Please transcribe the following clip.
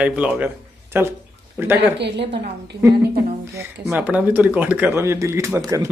Blogger, चल उल्टा कर। अकेले बनाऊंगी, मैं नहीं बनाऊंगी आपके। मैं अपना भी तो रिकॉर्ड कर रहा हूँ, ये डिलीट मत करना।